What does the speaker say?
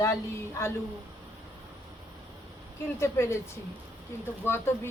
ডালি, আলু কিনতে পেরেছি, কিন্তু গত।